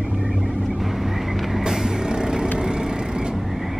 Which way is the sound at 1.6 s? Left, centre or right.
Centre.